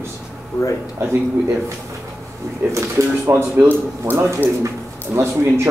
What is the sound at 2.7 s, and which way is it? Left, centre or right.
A man's voice, right.